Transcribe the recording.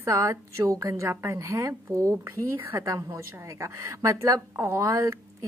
साथ जो गंजापन है वो भी ख़त्म हो जाएगा। मतलब ऑल।